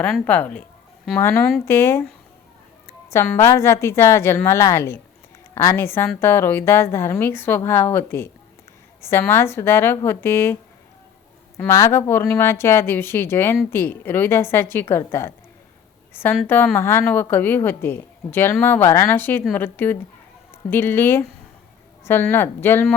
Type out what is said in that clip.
मरण पावले. म्हणून ते चंबार जातीचा जन्माला आले. आणि संत रोहिदास धार्मिक स्वभाव होते, समाजसुधारक होते. माघ पौर्णिमाच्या दिवशी जयंती रोहिदासाची करतात. संत महान व कवी होते. जन्म वाराणसीत, मृत्यू दिल्ली सल्तनत. जन्म.